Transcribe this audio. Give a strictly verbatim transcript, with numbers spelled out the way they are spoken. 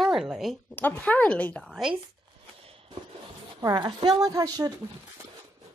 Apparently, apparently, guys. Right, I feel like I should.